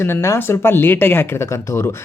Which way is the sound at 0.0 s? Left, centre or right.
Left.